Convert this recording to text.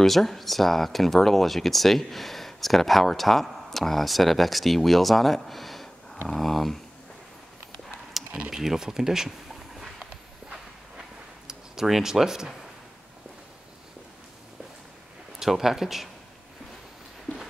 Cruiser. It's convertible, as you can see. It's got a power top, a set of XD wheels on it. In beautiful condition. 3-inch lift, tow package.